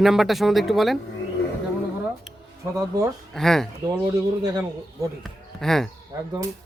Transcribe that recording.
নাম্বারটা সম্বন্ধে একটু বলেন। এটা মনে করো 6 দাঁত বয়স। হ্যাঁ। ডবল বডি গরু দেখেন বডি। হ্যাঁ। একদম।